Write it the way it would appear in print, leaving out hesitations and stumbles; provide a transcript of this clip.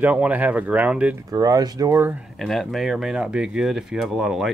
Don't want to have a grounded garage door, and that may or may not be good if you have a lot of light.